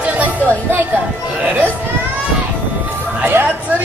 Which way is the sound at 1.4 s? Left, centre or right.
Right.